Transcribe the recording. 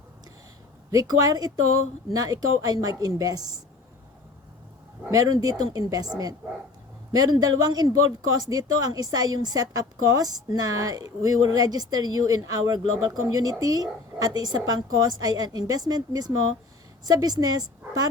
Require ito na ikaw ay mag-invest. Meron ditong investment. Meron dalawang involved cost dito. Ang isa yung setup cost na we will register you in our global community at isa pang cost ay an investment mismo sa business para